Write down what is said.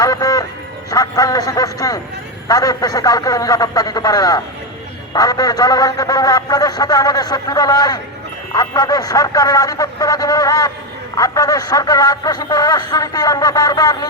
ভারতের স্বার্থান্বেষী গোষ্ঠী তাদের দেশে কাউকে নিরাপত্তা দিতে পারে না। ভারতের জনগণকে বলবো, আপনাদের সাথে আমাদের শত্রুতা নাই। আপনাদের সরকারের আধিপত্যবাদী মনোভাব, আপনাদের সরকারের আগ্রাসী পররাষ্ট্রনীতি আমরা বারবার।